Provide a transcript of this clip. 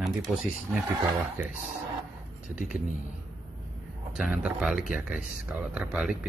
Nanti posisinya di bawah guys. Jadi gini, jangan terbalik ya guys. Kalau terbalik.